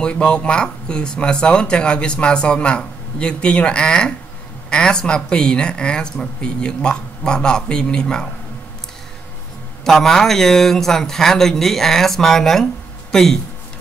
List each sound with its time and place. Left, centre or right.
0.0 s speech: centre
9.8 s speech: centre